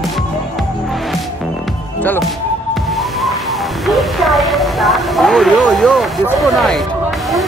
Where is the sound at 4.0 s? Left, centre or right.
Centre.